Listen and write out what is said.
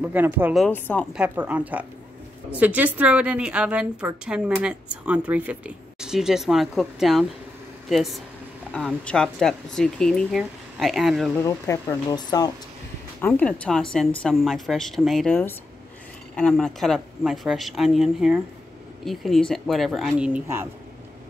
We're going to put a little salt and pepper on top. So just throw it in the oven for 10 minutes on 350. You just want to cook down this chopped up zucchini here. I added a little pepper, a little salt. I'm going to toss in some of my fresh tomatoes, and I'm going to cut up my fresh onion here. You can use it whatever onion you have.